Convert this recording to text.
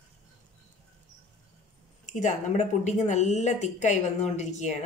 ഇതാ നമ്മുടെ പുഡിങ് നല്ല തിക്കായി വന്നുകൊണ്ടിരിക്കുകയാണ്.